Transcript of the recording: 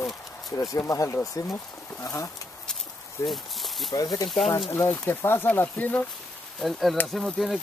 Creció más el racimo. Ajá. Sí. Y parece que están... Lo que pasa latino, el racimo tiene.